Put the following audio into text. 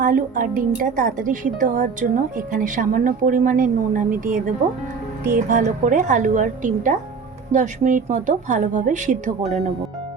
আলু আর ডিমটা তাড়াতাড়ি সিদ্ধ হওয়ার জন্য এখানে সামান্য পরিমাণে নুন আমি দিয়ে দেবো। দিয়ে ভালো করে আলু আর ডিমটা 10 মিনিট মতো ভালোভাবে সিদ্ধ করে নেব।